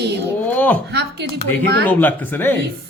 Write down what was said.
ও half KG দেখেই তো লোভ লাগতেছে রে।